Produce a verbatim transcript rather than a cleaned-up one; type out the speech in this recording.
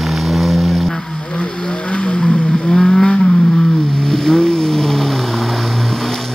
(no speech)